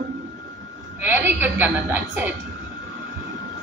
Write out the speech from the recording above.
Very good, Kannan. That's it.